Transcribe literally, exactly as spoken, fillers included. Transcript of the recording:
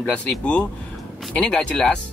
belas ribu. Ini nggak jelas.